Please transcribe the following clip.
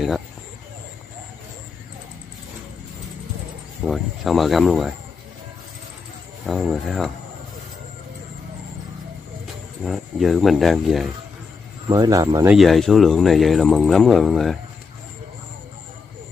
Đó. Rồi sao mà găm luôn rồi. Đó mọi người thấy không? Đó, giờ mình đang về, mới làm mà nó về số lượng này vậy là mừng lắm rồi mọi người.